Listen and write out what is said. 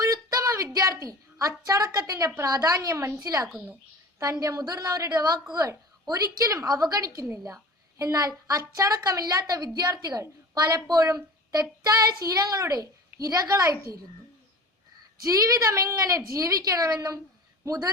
ഒരു ഉത്തമ വിദ്യാർത്ഥി അച്ചടക്കത്തിന്റെ പ്രാധാന്യം മനസ്സിലാക്കുന്നു. തന്റെ മുതിർന്നവരുടെ വാക്കുകൾ ഒരിക്കലും അവഗണിക്കുന്നില്ല. എന്നാൽ അച്ചടക്കമില്ലാത്ത വിദ്യാർത്ഥികൾ പലപ്പോഴും തെറ്റായ ശീലങ്ങളുടെ ഇരകളായിത്തീരുന്നു. ജീവിതം എങ്ങനെ ജീവിക്കണമെന്നും.